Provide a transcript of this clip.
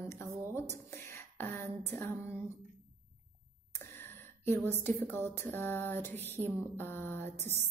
a lot, and it was difficult to him to